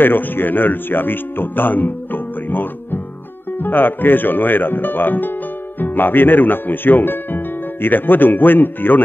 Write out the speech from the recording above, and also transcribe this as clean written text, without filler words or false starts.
Pero si en él se ha visto tanto primor. Aquello no era trabajo, más bien era una función, y después de un buen tirón.